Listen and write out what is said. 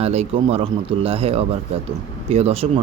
আলাইকুম রহমতুল্লাহ আবরকাত। প্রিয় দর্শক।